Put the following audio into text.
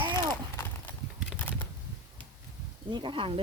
ว นี่กระถางเดิม